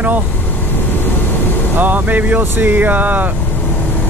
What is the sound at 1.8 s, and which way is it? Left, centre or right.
Speech, right.